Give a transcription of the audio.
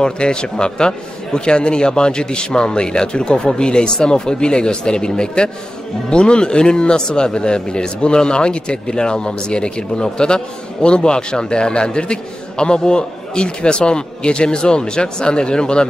Ortaya çıkmakta. Bu kendini yabancı düşmanlığıyla, Türkofobiyle, İslamofobiyle gösterebilmekte. Bunun önünü nasıl alabiliriz? Bunun hangi tedbirler almamız gerekir bu noktada? Onu bu akşam değerlendirdik. Ama bu ilk ve son gecemiz olmayacak. Zannediyorum buna